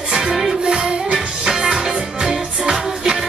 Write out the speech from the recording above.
Screaming.